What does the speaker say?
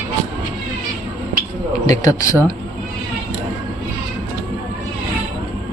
দেখতে পাচ্ছ?